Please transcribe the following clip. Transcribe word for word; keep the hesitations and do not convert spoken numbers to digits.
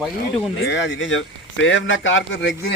వైట్గా ఉంది. ఏ, అది నేను సేమ్ నా కార్కు రెగ్జిన్.